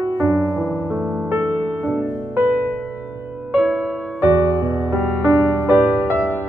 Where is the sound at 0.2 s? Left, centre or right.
Right.